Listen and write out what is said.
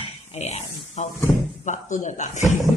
Ayan. Okay. Back to the topic.